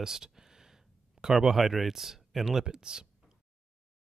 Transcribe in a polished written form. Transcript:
Carbohydrates, and lipids.